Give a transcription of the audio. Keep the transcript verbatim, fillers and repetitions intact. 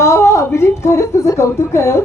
वा वा अभिजित, खरंच तुझं कौतुक करावं.